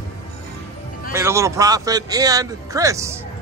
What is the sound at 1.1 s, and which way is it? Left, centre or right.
A man's voice, centre.